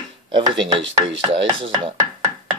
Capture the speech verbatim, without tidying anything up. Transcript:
Everything is these days, isn't it?